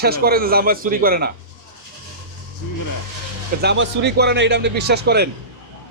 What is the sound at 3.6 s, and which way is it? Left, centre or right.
A man's voice, right.